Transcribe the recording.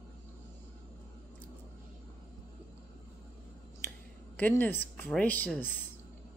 Goodness gracious.